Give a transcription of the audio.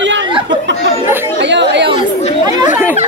Ayaw, ayaw.